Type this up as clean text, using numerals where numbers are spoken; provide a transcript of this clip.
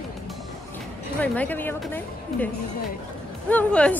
やばい、前髪やばくない？見て。やばい。ふわふわ。